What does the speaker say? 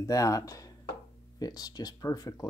That fits just perfectly.